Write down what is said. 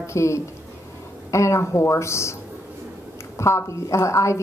Parakeet and a horse. Ivy.